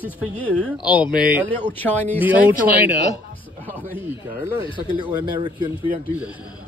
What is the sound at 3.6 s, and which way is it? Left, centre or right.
Speech, centre.